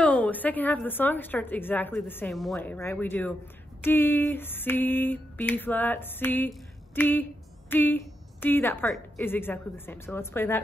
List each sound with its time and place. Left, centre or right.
0.0 s a woman's voice: centre